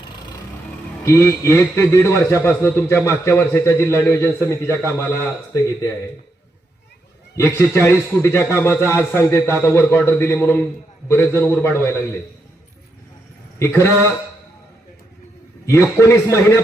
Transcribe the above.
की 1 ते 1.5 वर्षापासून तुमच्या मागच्या वर्षाच्या जिल्हा नियोजन समितीच्या कामाला स्थगिती आहे. 140 कोटीच्या कामाचा आज सांगते, आता वर्क ऑर्डर दिली म्हणून बरेच जण उरबाडवायला लागले. हे खरं 19 महिन्या.